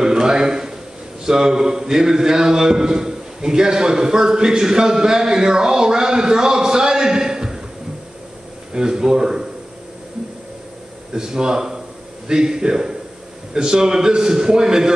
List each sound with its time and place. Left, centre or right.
0.0 s a sound: right
1.2 s a man's voice: right
8.7 s a man's voice: right
11.1 s a man's voice: right